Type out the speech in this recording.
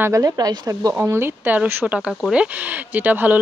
নাগালে। প্রাইস থাকবে অনলি 1300 টাকা করে। যেটা ভালো।